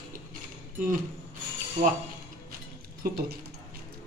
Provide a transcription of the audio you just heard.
ವಾಹ್, ಸೂಪರ್.